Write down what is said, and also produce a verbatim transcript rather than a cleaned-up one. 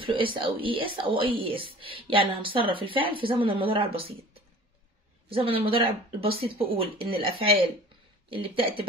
له s أو es أو ies، يعني هنصرف الفعل في زمن المضارع البسيط. زمن المضارع البسيط بيقول ان الأفعال اللي بتأتي.